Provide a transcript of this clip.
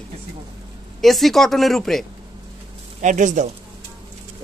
AC কটনের উপরে। Address দাও।